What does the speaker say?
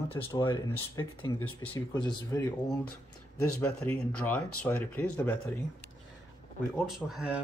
Noticed while inspecting this PC, because it's very old, this battery dried, so I replaced the battery. We also have